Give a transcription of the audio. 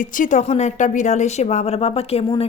দিচ্ছি, তখন একটা বিড়াল এসে বাবার বাবা কেমন।